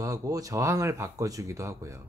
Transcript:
하고 저항을 바꿔주기도 하고요.